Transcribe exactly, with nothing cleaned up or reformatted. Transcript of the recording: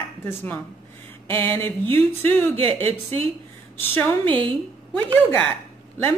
This month. And if you too get Ipsy, show me what you got. Let me.